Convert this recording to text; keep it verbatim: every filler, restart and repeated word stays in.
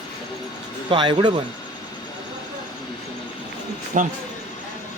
तो आहे कुठे पण? थांब.